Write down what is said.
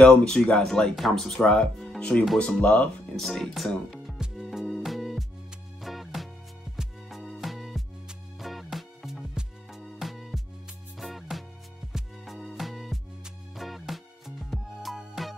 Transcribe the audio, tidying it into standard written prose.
Make sure you guys like, comment, subscribe, show your boy some love, and stay tuned.